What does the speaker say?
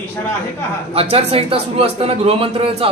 इशारा आहे का हा? आचारसंहिता सुरू असताना गृहमंत्रालयाचा.